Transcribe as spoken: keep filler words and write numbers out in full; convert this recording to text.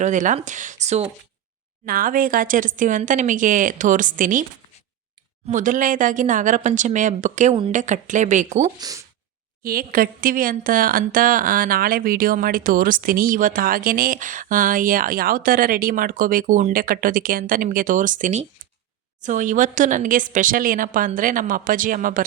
ಇರೋದಿಲ್ಲ. ಸೊ ನಾವೇ ಹೇಗೆ ಆಚರಿಸ್ತೀವಿ ಅಂತ ನಿಮಗೆ ತೋರಿಸ್ತೀನಿ. ಮೊದಲನೇದಾಗಿ ನಾಗರ ಪಂಚಮಿ ಹಬ್ಬಕ್ಕೆ ಉಂಡೆ ಕಟ್ಟಲೇಬೇಕು. ಹೇಗೆ ಕಟ್ತೀವಿ ಅಂತ ಅಂತ ನಾಳೆ ವಿಡಿಯೋ ಮಾಡಿ ತೋರಿಸ್ತೀನಿ. ಇವತ್ತು ಹಾಗೆಯೇ ಯಾವ ಥರ ರೆಡಿ ಮಾಡ್ಕೋಬೇಕು ಉಂಡೆ ಕಟ್ಟೋದಕ್ಕೆ ಅಂತ ನಿಮಗೆ ತೋರಿಸ್ತೀನಿ. ಸೊ ಇವತ್ತು ನನಗೆ ಸ್ಪೆಷಲ್ ಏನಪ್ಪ ಅಂದರೆ ನಮ್ಮ ಅಪ್ಪಾಜಿ ಅಮ್ಮ.